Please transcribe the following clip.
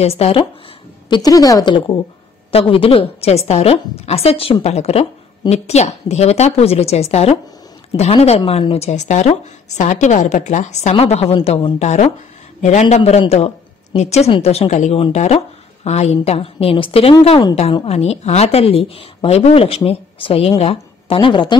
చేస్తారో, పితృదేవతలకు తగు విధులు చేస్తారో, అసత్యం పలకరో, నిత్య దేవతా పూజలు చేస్తారో, దాన ధర్మాలను చేస్తారో, సాటి వారి పట్ల సమభావంతో ఉంటారో, నిరండంబరంతో నిత్య సంతోషం కలిగి ఉంటారో ఆ ఇంట నేను స్థిరంగా ఉంటాను అని ఆ తల్లి వైభవలక్ష్మి స్వయంగా తన వ్రతం.